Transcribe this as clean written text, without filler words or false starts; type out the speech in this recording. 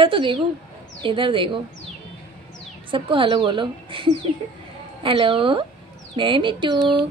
तो देखो, इधर देखो, सबको हेलो बोलो। हेलो, मैं मिट्टू।